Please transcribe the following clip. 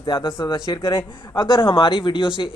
ज़्यादा से ज़्यादा शेयर करें। अगर हमारी वीडियो से।